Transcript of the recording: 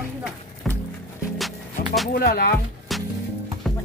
Pabula lang.